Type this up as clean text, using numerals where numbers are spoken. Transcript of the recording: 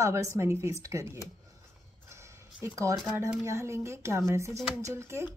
Powers manifest करिए। एक और कार्ड हम यहाँ लेंगे, क्या मैसेज है एंजल के।